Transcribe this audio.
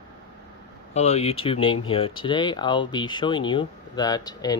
Hello YouTube, Name here. Today I'll be showing you that an